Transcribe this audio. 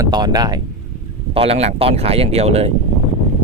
ตอนได้ ตอนหลังๆตอนขายอย่างเดียวเลย